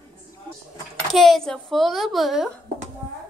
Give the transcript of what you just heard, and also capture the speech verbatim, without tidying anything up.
Okay, so full of blue.